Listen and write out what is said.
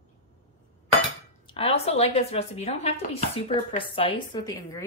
I also like this recipe. You don't have to be super precise with the ingredients.